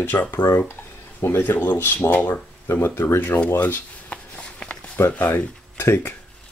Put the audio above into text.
Chop Pro will make it a little smaller than what the original was. But I take